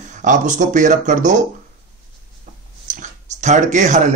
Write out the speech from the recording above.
आप उसको pair up कर दो थर्ड के हर।